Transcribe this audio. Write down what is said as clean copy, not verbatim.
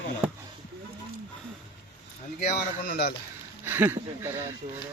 అందుకే ఏమనుకుని ఉండాలి.